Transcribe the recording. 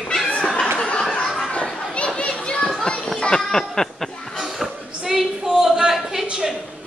Scene 4, the kitchen.